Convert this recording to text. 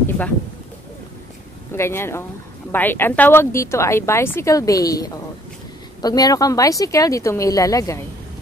Diba? Ganyan, oh. Ang tawag dito ay bicycle bay. Oh. Pag meron kang bicycle, dito mo ilalagay.